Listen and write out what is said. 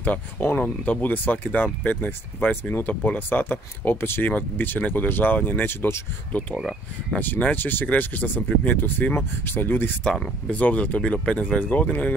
Ono da bude svaki dan 15-20 minuta, pola sata, opet će imat, bit će neko održavanje, neće doći do toga. Znači, najčešće greške što sam primijetio svima, što ljudi stanu, bez obzira to je bilo 15-20 godina ili